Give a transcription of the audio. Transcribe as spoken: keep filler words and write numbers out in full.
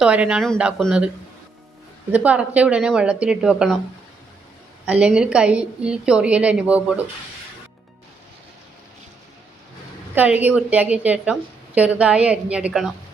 തോരനാണ് ഉണ്ടാക്കുന്നത്. ഇത് പറിച്ച ഉടനെ വെള്ളത്തിലിട്ട് വെക്കണം, അല്ലെങ്കിൽ കൈയിൽ ചൊറിയൽ അനുഭവപ്പെടും. കഴുകി വൃത്തിയാക്കിയ ശേഷം ചെറുതായി അരിഞ്ഞെടുക്കണം.